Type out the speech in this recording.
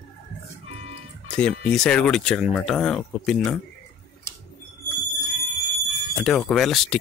Same ఈ side కూడా ఇచ్చాడు అనమాట ఒక పిన్. అంటే ఒకవేళ స్టిక్.